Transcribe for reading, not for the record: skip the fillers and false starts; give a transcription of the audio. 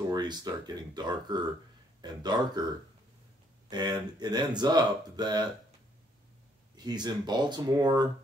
Stories start getting darker and darker. And it ends up that he's in Baltimore.